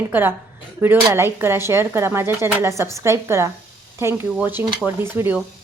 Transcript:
करा, व्हिडिओला लाईक करा, शेअर करा, माझ्या चॅनलला सबस्क्राईब करा. Thank you watching for this video.